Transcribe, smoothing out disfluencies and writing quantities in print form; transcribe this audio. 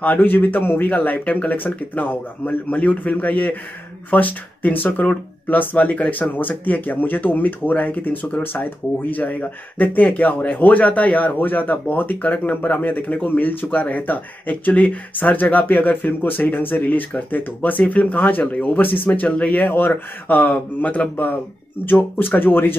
आडू जीवितम मूवी का life time collection कितना होगा? मलीवुड फिल्म का ये फर्स्ट 300 करोड़ प्लस वाली कलेक्शन हो सकती है क्या? मुझे तो उम्मीद हो रहा है कि 300 करोड़ शायद हो ही जाएगा। देखते हैं क्या हो रहा है। हो जाता यार, हो जाता, बहुत ही कड़क नंबर हमें देखने को मिल चुका रहता एक्चुअली हर जगह पे अगर फिल्म को सही ढंग से रिलीज करते तो। बस ये फिल्म कहाँ चल रही है? ओवरसीज में चल रही है और मतलब जो उसका जो ओरिजिनल।